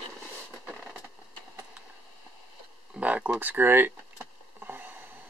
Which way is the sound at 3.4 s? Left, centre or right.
Right.